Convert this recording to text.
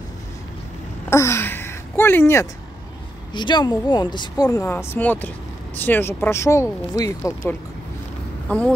Коли нет. Ждем его, он до сих пор на осмотре. Точнее, уже прошел, выехал только. А мы